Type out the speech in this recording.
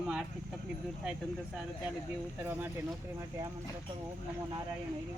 આર્થિક તકલીફ દૂર થાય, ધંધો સારો ચાલે, દેવ ઉતરવા માટે, નોકરી માટે આ મંત્ર કરવો. ઓમ નમો નારાયણ હરિ.